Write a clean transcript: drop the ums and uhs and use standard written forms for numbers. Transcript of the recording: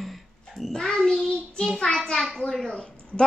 Da. Mami, ce faci acolo? Da.